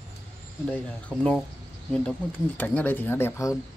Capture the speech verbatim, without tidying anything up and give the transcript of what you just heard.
Đây là không nô, nguyên đống cái cảnh ở đây thì nó đẹp hơn.